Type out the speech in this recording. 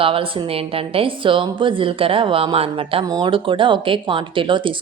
కావాల్సింది ఏంటంటే సోంపు, జీలకర్ర, వామ అనమాట. మూడు కూడా ఒకే క్వాంటిటీలో.